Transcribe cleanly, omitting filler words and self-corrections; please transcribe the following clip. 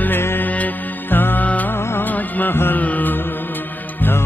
Taj Mahal.